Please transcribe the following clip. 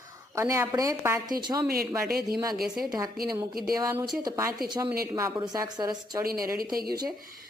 અને આપણે 5થી 6 મિનિટ માટે ધીમા ગેસે ઢાંકીને મૂકી દેવાનું છે. તો 5થી 6 મિનિટમાં આપણું શાક સરસ ચડીને રેડી થઈ ગયું છે.